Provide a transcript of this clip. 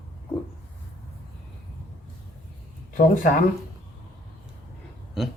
23